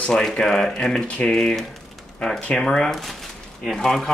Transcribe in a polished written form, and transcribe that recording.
Like M&K Camera in Hong Kong.